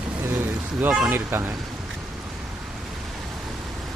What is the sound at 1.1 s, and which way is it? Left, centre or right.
Speech, right.